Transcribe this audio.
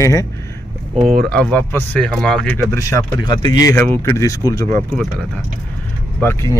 हैं। और अब वापस से हम आगे का दृश्य आपको दिखाते हैं। ये है वो किडजी स्कूल जो मैं आपको बता रहा था। बाकी।